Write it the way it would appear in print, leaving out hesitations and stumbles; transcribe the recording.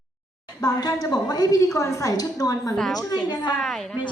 บางท่านจะบอกว่าเอ๊ะพิธีกรใส่ชุดนอนมาหรือ สาว ไม่ใช่ เข็น นะคะ ฝ้ายนะคะ